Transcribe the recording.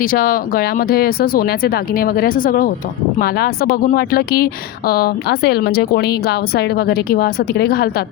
तिच्या गळ्यामध्ये असं सोन्याचे दागिने वगैरे असं सगळं होतं. मला असं बघून वाटलं की असेल म्हणजे कोणी गाव साईड वगैरे किंवा असं तिकडे घालतात.